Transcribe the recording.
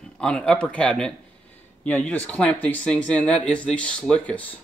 On an upper cabinet, you know, you just clamp these things in. That is the slickest.